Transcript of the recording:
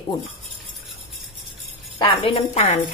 อุ่น ตามด้วยน้ำตาล